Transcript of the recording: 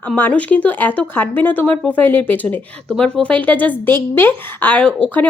মানুষ কিন্তু এত খাটবে না তোমার প্রোফাইলের পেছনে, তোমার প্রোফাইলটা জাস্ট দেখবে আর ওখানে।